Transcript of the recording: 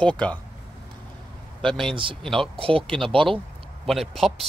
Corker. That means, you know, cork in a bottle. When it pops,